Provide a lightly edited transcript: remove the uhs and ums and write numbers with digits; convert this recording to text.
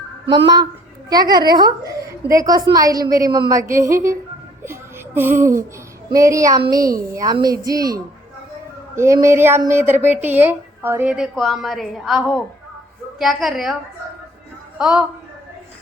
Mamma, क्या कर रहे हो? देखो स्माइल मेरी मम्मा की। मेरी अम्मी, अम्मी जी, ये मेरी अम्मी इधर बैठी है और ये देखो हमारे आहो, क्या कर रहे हो? ओ।